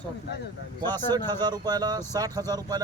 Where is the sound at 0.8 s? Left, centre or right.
Centre.